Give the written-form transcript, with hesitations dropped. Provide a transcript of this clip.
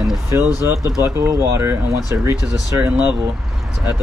And it fills up the bucket with water, and once it reaches a certain level, it's at the